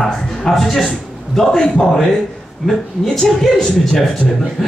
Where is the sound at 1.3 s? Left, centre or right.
Centre.